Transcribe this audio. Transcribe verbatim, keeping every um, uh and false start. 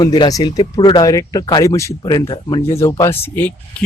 मंदिर असेल ते पुढं डायरेक्ट काळी मशीदपर्यंत, म्हणजे जवळपास एक.